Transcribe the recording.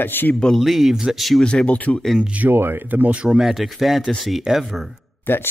That she believes that she was able to enjoy the most romantic fantasy ever, that